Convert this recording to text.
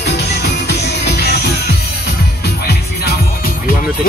You want me to